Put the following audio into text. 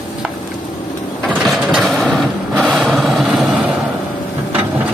(no speech)